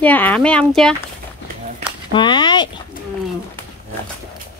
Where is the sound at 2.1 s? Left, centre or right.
Centre.